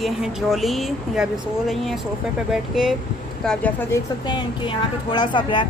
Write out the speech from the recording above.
ये हैं जॉली, ये अभी सो रही हैं सोफे पे बैठ के। तो आप जैसा देख सकते हैं इनके यहाँ पे थोड़ा सा ब्लैक।